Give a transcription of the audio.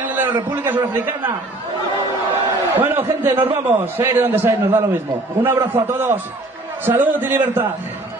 De la República Sudafricana. Bueno, gente, nos vamos. Sea de donde sea, nos da lo mismo. Un abrazo a todos. Salud y libertad.